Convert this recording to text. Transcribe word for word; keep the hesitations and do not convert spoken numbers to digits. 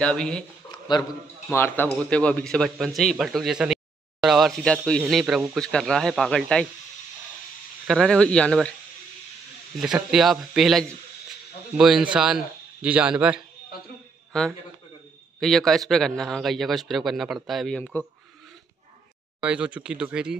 भी है पर मारता बहुत है वो अभी से बचपन से ही, बटों जैसा नहीं। और सीधा कोई है नहीं, प्रभु कुछ कर रहा है पागल टाइप कर रहा है वही जानवर। देख सकते हो आप, पहला वो इंसान जी जानवर। हाँ गैया का स्प्रे करना, हाँ गैया का स्प्रे करना पड़ता है अभी हमको। गाइस हो चुकी दोपहरी।